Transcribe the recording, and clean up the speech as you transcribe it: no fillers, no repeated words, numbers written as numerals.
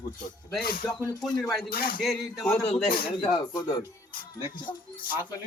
ভাই, যখন কোনের বাড়ি দিবে না ডেরি। কোদল দেখেন, দাও কোদল। দেখছো? আসলে।